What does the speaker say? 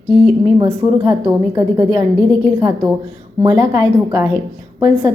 की मी मसूर खातो, मी कधी कधी अंडी देखील खातो, मला काय धोका आहे. पण.